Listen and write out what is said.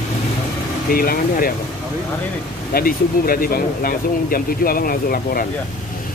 Kehilangannya hari apa? Hari ini. Tadi subuh berarti Bang, langsung jam 7 Abang langsung laporan. Iya.